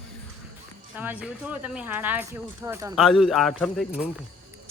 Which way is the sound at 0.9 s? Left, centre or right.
Centre.